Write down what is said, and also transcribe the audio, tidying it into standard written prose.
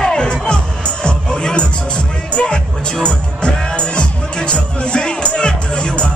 Oh, you look so sweet. But you work in Palace. Look at your physique. Girl, you.